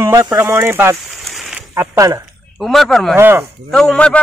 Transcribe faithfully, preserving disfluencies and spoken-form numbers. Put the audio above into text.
ઉંમર પ્રમાણે ભાગ આપવાના. ઉંમર પ્રમાણે? હા. તો ઉંમર.